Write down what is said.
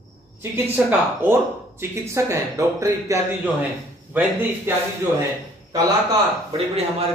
चिकित्सका और चिकित्सक हैं, डॉक्टर इत्यादि जो हैं, वैद्य इत्यादि जो हैं, कलाकार, बड़े बड़े हमारे।